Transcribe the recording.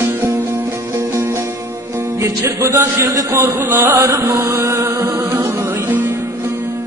Bir çırpıda sildi korkularımı.